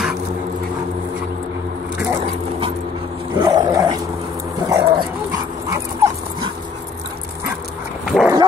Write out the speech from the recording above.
(no speech)